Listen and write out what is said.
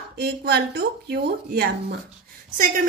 Equal to QM. So ఇక్కడ.